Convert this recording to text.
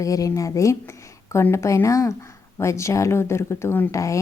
నది కొండపైన వజ్రాలు దొరుకుతూ ఉంటాయి.